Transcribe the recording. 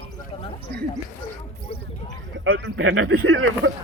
เอาจน8 นาทีเลยมั้ง